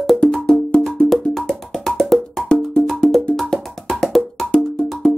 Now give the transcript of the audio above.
(no speech)